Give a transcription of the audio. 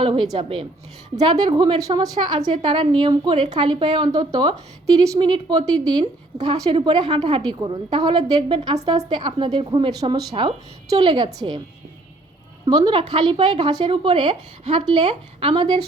হয়ে যাবে। যাদের ঘুমের সমস্যা আছে তারা নিয়ম করে খালি পায়ে অন্তত 30 মিনিট প্রতিদিন ঘাসের উপরে হাঁটাহাঁটি করুন, তাহলে দেখবেন আস্তে আস্তে আপনাদের ঘুমের সমস্যাও চলে গেছে। বন্ধুরা, খালি পায়ে ঘাসের উপরে হাঁটলে আমাদের